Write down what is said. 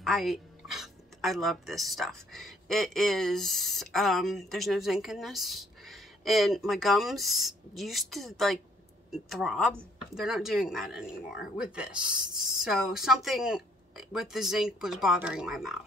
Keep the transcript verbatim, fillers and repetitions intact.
I, I love this stuff. It is, um, there's no zinc in this. And my gums used to like throb. They're not doing that anymore with this. So something with the zinc was bothering my mouth.